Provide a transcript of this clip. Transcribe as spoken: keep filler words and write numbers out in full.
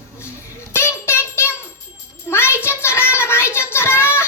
टिंग टिंग टिंग, माई चिंचोरा आला, माई चिंचोरा.